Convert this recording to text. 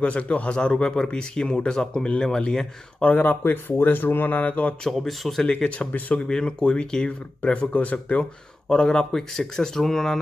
कर सकते हो। 1000 रुपये पर पीस की मोटर्स आपको मिलने वाली हैं। और अगर आपको एक 4S drone बनाना है तो आप 2400 से लेकर 2600 के बीच में कोई भी केवी प्रेफर कर सकते हो। और अगर आपको एक 6S drone बनाना